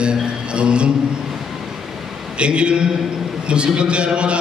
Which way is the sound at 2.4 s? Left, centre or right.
Right.